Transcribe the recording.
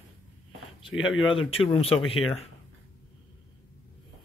So you have your other two rooms over here.